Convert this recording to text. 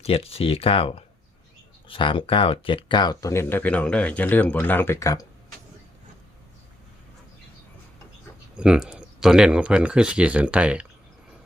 749 3979 ตัวเน้นได้อพี่น้องเด้ออย่าลืมบนล่างไปกลับ ตัวเน้นของเพิ่นคือขีดเส้นใต้